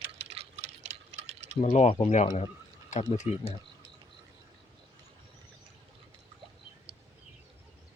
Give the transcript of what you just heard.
มันล่อผมแล้วนะครับ กัดบ่ถืกนะครับ